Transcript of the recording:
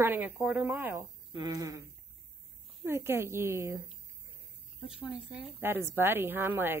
Running a quarter mile. Look at you. Which one is that? That is Buddy Hindlegs.